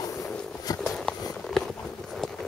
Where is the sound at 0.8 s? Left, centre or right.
Centre.